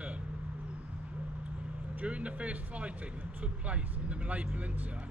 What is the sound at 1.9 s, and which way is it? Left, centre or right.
Speech, right.